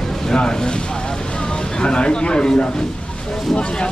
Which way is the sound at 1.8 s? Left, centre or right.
Left.